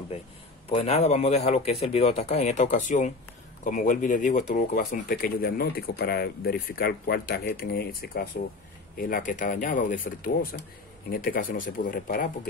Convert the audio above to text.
Pues nada, vamos a dejar lo que es el video hasta acá. En esta ocasión, como vuelvo y le digo, esto es lo que va a ser un pequeño diagnóstico para verificar cuál tarjeta en este caso es la que está dañada o defectuosa. En este caso no se pudo reparar porque